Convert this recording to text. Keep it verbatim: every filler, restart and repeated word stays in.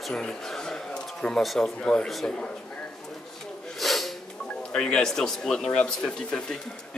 Opportunity to prove myself and play. So. Are you guys still splitting the reps fifty fifty?